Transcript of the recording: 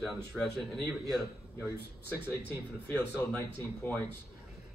Down the stretch, and even he had he was 6 of 18 from the field, still 19 points.